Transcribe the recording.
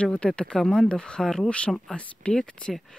Вот эта команда в хорошем аспекте.